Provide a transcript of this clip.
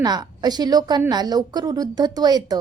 अशी लोकांना लवकर वृद्धत्व येतं.